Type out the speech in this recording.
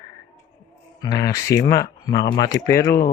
Ng sima, mga kamatik. Pero